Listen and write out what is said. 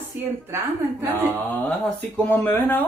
Sí, entrando, entrando. No, así como me ven ahora.